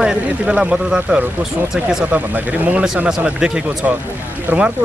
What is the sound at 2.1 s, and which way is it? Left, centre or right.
Speech, right.